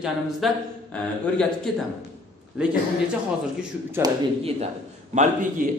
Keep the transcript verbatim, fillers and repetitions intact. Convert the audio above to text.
O'tganimizda e, o'rgatib ketaman. Lekin ungacha hozirgi shu uchala belgi yetadi. Malpigi.